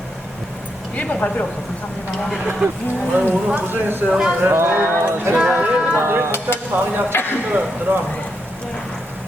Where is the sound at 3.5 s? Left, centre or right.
Right.